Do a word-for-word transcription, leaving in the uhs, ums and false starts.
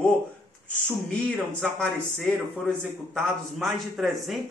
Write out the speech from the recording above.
Sumiram, desapareceram, foram executados mais de trezentos.